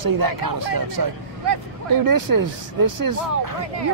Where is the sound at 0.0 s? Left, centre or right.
Right.